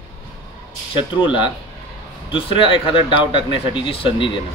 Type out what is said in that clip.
शत्रूला दुसऱ्या एखादा डाव टाकण्यासाठीची संधी देणं.